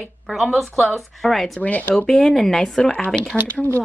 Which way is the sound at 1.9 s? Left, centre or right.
Centre.